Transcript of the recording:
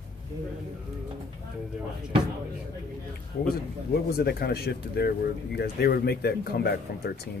And I think they had a chance to win the game. What was it that kind of shifted there where you guys, they would make that comeback from 13?